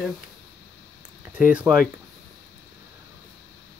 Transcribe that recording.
It tastes like